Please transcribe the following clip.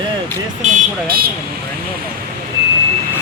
చేస్తే నేను కూడా, కానీ నువ్వు ట్రైన్లో ఉన్నావు.